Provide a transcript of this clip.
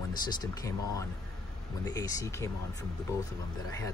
When the system came on, when the AC came on from the both of them, that I had.